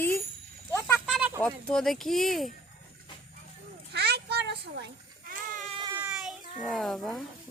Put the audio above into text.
কত দেখি। হাই করো সবাই। বাবা।